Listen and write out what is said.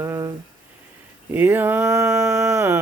Ya.